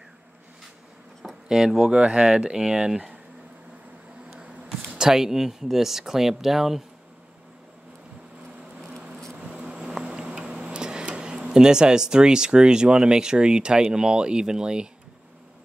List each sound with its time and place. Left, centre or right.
1.5 s speech: centre
1.9 s speech: right
4.9 s speech: centre
9.5 s a sound: centre
10.0 s tick-tock: centre
11.3 s speech: centre